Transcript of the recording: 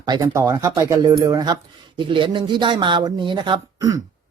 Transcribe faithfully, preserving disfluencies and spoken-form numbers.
ไปกันต่อนะครับ ไปกันเร็วๆนะครับ อีกเหรียญหนึ่งที่ได้มาวันนี้นะครับ